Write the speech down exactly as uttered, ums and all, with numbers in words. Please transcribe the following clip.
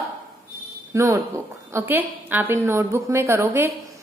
notebook. Okay, आप in notebook में करोगे।